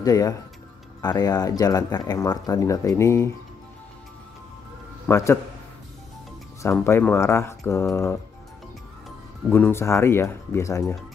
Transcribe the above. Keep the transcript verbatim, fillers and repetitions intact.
Ya, area Jalan R M Martadinata ini macet sampai mengarah ke Gunung Sahari ya biasanya.